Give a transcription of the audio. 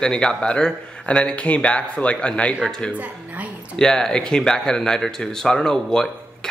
Then it got better, and then it came back for like a night or two. At night. Yeah, it came back at a night or two. So I don't know what